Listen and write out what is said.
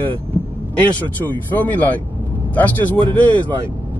answer to, you feel me? Like, that's just what it is. Like,